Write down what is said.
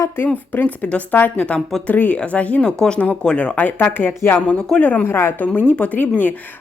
Тим, в принципі, достатньо там по три загину кожного кольору. А так як я монокольором граю, то мені потрібні